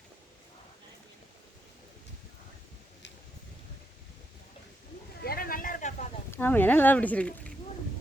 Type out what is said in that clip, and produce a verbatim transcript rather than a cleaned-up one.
இடம் நல்லா இருக்கா பாக்க? ஆமாம், எனக்கு நல்லா பிடிச்சிருக்கு.